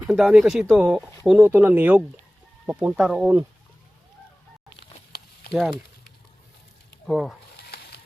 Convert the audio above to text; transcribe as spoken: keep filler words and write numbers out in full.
Ang dami kasi ito, oh. Puno ito ng niyog. Papunta roon. Yan. Oh.